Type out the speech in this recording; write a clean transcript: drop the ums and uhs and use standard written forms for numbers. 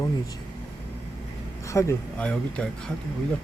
0이지. 카드. 아, 여기 있다. 카드. 여기다.